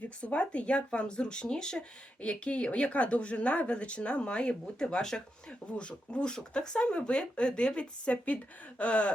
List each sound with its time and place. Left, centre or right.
0.2 s speech: left